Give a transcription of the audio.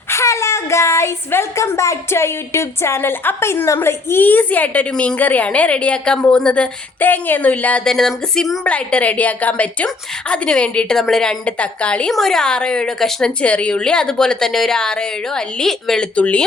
Hello guys, welcome back to our YouTube channel. അപ്പോൾ ഇന്ന് നമ്മൾ ഈസി ആയിട്ടൊരു മീൻകറിയാണ് റെഡിയാക്കാൻ പോകുന്നത്. തേങ്ങയൊന്നും ഇല്ലാതെ തന്നെ നമുക്ക് സിമ്പിളായിട്ട് റെഡിയാക്കാൻ പറ്റും. അതിന് വേണ്ടിയിട്ട് നമ്മൾ 2 തക്കാളിയും ഒരു 6-7 കഷ്ണം ചെറിയുള്ളി, അതുപോലെ തന്നെ ഒരു 6-7 അല്ലി വെളുത്തുള്ളിയും.